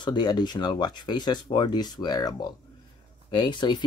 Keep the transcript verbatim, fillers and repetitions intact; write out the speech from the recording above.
The additional watch faces for this wearable. Okay, so if you